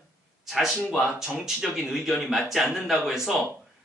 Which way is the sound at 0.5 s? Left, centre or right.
Centre.